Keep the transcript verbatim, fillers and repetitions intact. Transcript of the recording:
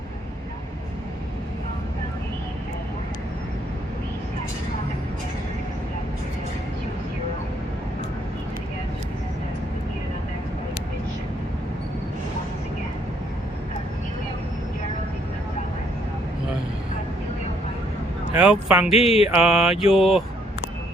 แล้วฝั่งที่เอ่ออยู่